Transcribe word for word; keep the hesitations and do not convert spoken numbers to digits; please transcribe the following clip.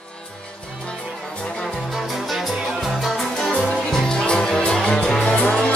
(no speech)